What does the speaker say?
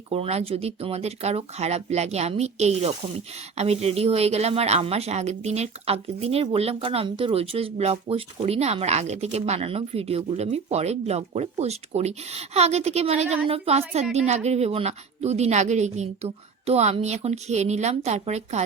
করো না যদি তোমাদের কারো খারাপ লাগে। আমি এই রকমই আমি রেডি হয়ে গেলাম। আর আমার আগের দিনের বললাম, কারণ আমি তো রোজ রোজ ব্লগ পোস্ট করি না, আমার আগে থেকে বানানো ভিডিওগুলো আমি পরে ব্লগ করে পোস্ট করি। আগে থেকে মানে যেমন 5-7 দিন আগের ভেবো না, দুদিন আগেরই কিন্তু। তো আমি এখন খেয়ে নিলাম, তারপরে কাজ।